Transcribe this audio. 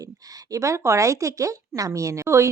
এবার কড়াই থেকে নামিয়ে নেব।